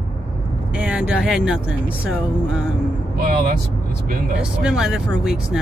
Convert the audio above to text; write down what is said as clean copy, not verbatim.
And I had nothing. So, Well, it's been that way. It's been like that for weeks now.